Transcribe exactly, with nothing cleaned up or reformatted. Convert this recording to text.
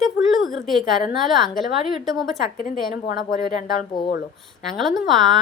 Full വികൃതിയേക്കാരം. എന്നാലും അങ്കലവാടി വിട്ട് പോകുമ്പോൾ ചക്കരയും തേനും പോണ പോലെ ഒരു രണ്ടാളും പോവുള്ളൂ. ഞങ്ങളൊന്നും വാ.